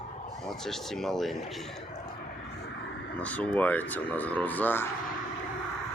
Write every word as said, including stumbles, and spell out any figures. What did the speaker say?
Оце ж ці маленькі. Насувається у нас гроза.